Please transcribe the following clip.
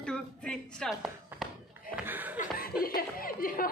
2 3 start.